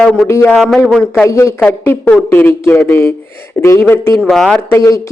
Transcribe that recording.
முடியாமல் உன் கையை கட்டி போட்டிருக்கிறது. தெய்வத்தின் வார்த்தையை.